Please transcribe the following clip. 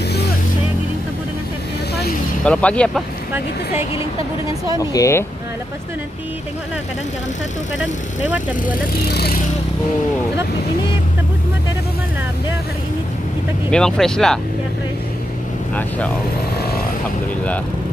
Itu saya giling tebu dengan saya punya suami. Kalau pagi apa? Pagi tu saya giling tebu dengan suami. Okey. Ha, lepas tu nanti tengoklah, kadang jam 1, kadang lewat jam 2 lebih macam tu. Oh. Sebab ini tebu semua tiada bermalam. Dia hari ini kita Memang fresh lah. Ya, fresh. Masya Allah. Alhamdulillah.